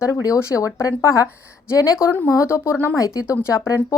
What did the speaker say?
तर व्हिडिओ शेवटपर्यंत पहा, जेणेकरून महत्त्वपूर्ण माहिती तुमच्यापर्यंत.